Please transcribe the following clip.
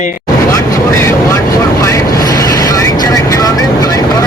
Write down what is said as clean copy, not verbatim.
14145 flight ছাড়া কিভাবে fly করা।